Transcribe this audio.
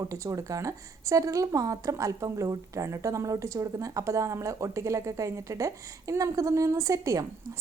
ഒട്ടിച്ചു കൊടുക്കുകയാണ്. സെൻറ്ററിൽ മാത്രം അല്പം ഗ്ലൂ ഇട്ടിട്ടാണ് കേട്ടോ നമ്മൾ ഒട്ടിച്ചു കൊടുക്കുന്നത്. അപ്പോൾ അതാ നമ്മൾ ഒട്ടിക്കലൊക്കെ കഴിഞ്ഞിട്ടിട്ട് ഇനി നമുക്കിതൊന്ന് സെറ്റ് ചെയ്യാം.